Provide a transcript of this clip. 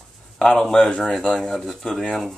I don't measure anything. I just put in.